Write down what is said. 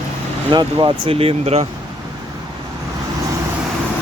На два циліндра.